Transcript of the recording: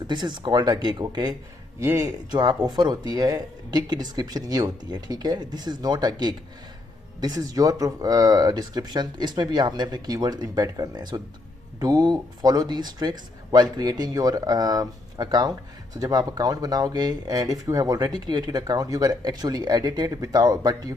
This is called a gig, okay. ये जो आप ऑफर होती है, गिग की डिस्क्रिप्शन ये होती है, ठीक है। This is not a gig, this is your description. इसमें भी आपने अपने कीवर्ड एम्बेड करने हैं। So do follow these tricks while creating your account. So जब आप अकाउंट बनाओगे, and if you have already created account, you can actually edit it without, but you